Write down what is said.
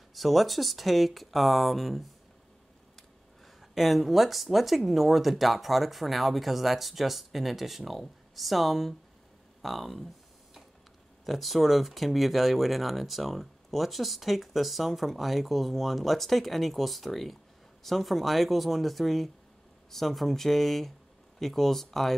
So let's just take, and let's ignore the dot product for now because that's just an additional sum that sort of can be evaluated on its own. But let's just take the sum from I equals 1. Let's take n equals 3. Sum from I equals 1 to 3, sum from j equals I